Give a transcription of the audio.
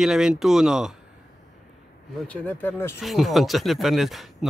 2021. Non ce n'è per nessuno. Non ce n'è per nessuno.